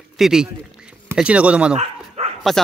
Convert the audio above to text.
Titi. El chino con mano. Pasa.